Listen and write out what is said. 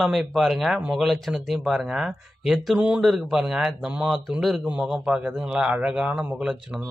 அமைப்பு பாருங்கள், முகலட்சணத்தையும் பாருங்கள், எத்துணூண்டு இருக்குது பாருங்கள், தம்மா துண்டு இருக்குது முகம் பார்க்கறதுக்கு நல்லா அழகான முகலட்சணம்.